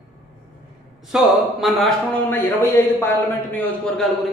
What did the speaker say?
So మన రాష్ట్రంలో ఉన్న 25 పార్లమెంటు నియోజకవర్గాల గురించి.